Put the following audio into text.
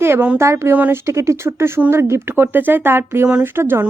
এবং তার প্রিয় মানুষটিকে একটি ছোট্ট সুন্দর গিফট করতে চায় তার প্রিয় মানুষটার জন্ম।